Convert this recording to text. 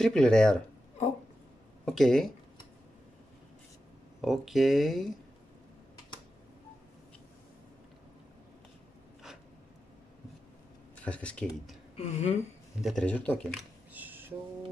Triple rare. Oh. Okay. Okay. Has Cascade. And the treasure token. So.